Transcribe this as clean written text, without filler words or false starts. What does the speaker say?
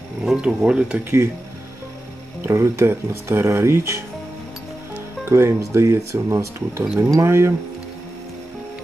Ну, доволі таки раритетна стара річ. Клейм, здається, у нас тут немає.